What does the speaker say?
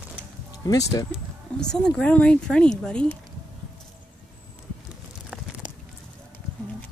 You missed it. It's on the ground right in front of you, buddy.